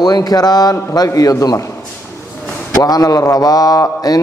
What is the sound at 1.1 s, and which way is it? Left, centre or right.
Speech, left.